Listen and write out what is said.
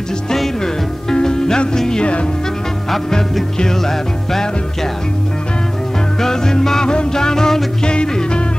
Just ain't heard nothing yet. I bet to kill that fatted cat. 'Cause in my hometown on the Katy.